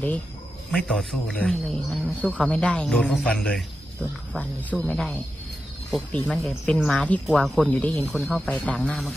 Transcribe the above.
ไม่ต่อสู้เลย ไม่เลยมันสู้เขาไม่ได้ไง โดนเขาฟันเลย โดนเขาฟันเลยสู้ไม่ได้ ปกติมันก็เป็นหมาที่กลัวคนอยู่ได้เห็นคนเข้าไปต่างหน้ามัน